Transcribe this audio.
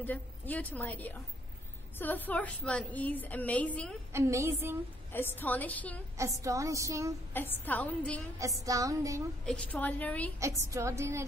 You too, my dear. So the first one is amazing, amazing, astonishing, astonishing, astounding, astounding, extraordinary, extraordinary.